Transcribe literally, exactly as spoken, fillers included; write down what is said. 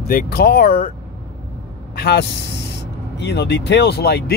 The car has, you know, details like